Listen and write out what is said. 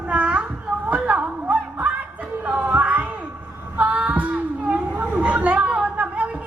นะ รู้เหรอโอ้ยบ้านฉันรวย บ้าน และเงินน่ะไม่เอาไป